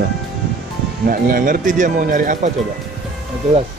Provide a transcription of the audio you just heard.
Nggak ngerti dia mau nyari apa coba. Nggak jelas.